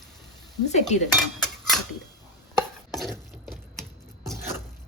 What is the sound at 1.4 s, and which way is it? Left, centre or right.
Cutlery, centre.